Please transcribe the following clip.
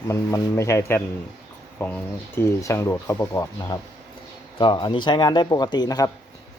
มันไม่ใช่แท่นของที่ช่างโดดเขาประกอบนะครับ ก็อันนี้ใช้งานได้ปกตินะครับ